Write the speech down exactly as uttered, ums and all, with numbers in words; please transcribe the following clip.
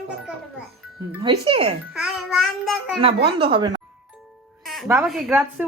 হয়েছে না, বন্ধ হবে না। বাবাকে গ্রাৎসে।